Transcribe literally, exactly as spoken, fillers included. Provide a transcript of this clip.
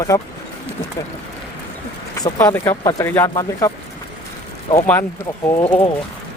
ครับ สัมภาษณ์เลยครับปั่นจักรยานมันไหมครับ ออกมัน โอ้โห